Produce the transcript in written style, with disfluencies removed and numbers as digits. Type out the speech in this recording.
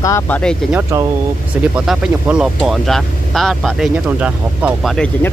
Cá bà đây chỉ nhớ trâu xử lý bỏ ta phải nhập lò bỏ ra ta bà đây nhớ trâu ra họ cầu bà đây chỉ nhớ.